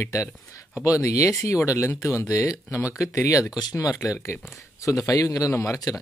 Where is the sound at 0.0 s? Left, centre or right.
Left.